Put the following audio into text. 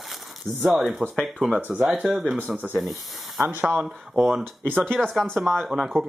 So, den Prospekt tun wir zur Seite. Wir müssen uns das ja nicht anschauen. Und ich sortiere das Ganze mal und dann gucken